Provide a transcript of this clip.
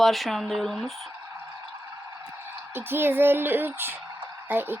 Var şu anda yolumuz. 253 ay.